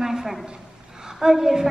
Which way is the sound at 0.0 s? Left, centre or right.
Centre.